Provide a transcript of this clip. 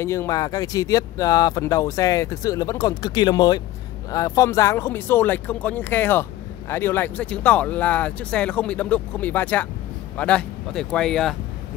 Nhưng mà các cái chi tiết phần đầu xe thực sự là vẫn còn cực kỳ là mới. Form dáng nó không bị xô lệch, không có những khe hở. Điều này cũng sẽ chứng tỏ là chiếc xe nó không bị đâm đụng, không bị va chạm. Và đây có thể quay.